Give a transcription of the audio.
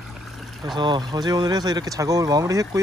그래서 어제 오늘 해서 이렇게 작업을 마무리했고요.